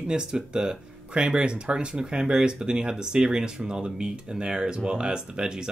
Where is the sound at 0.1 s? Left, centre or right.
Right.